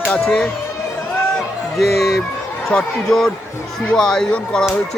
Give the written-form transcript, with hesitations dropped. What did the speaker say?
কাছে যে ছট পুজোর শুভ আয়োজন করা হয়েছে।